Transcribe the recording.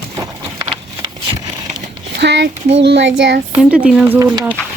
Park bulmacası. Hem de dinozorlar.